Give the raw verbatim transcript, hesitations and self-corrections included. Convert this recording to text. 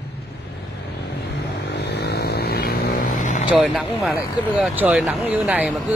Trời nắng mà lại cứ trời nắng như này mà cứ.